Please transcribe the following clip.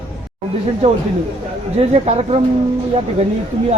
फाउंडेशनच्या वतीने जे जे कार्यक्रम या ठिकाणी तुम्ही.